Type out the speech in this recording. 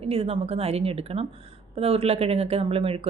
ഇനി ഇത് നമുക്കൊന്ന് അരിഞ്ഞെടുക്കണം. അപ്പോൾ ഉരുളക്കിഴങ്ങൊക്കെ നമ്മൾ മെഴുക്ക്.